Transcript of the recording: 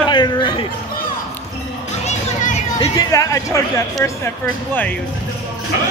Tired already. He get that. I told you that first play. He was.